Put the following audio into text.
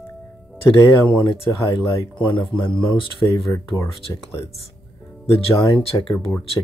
Today I wanted to highlight one of my most favorite dwarf cichlids, the giant checkerboard